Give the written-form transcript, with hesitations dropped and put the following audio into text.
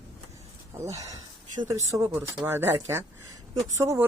Allah, şurada bir soba borusu var derken. Yok, soba borusu.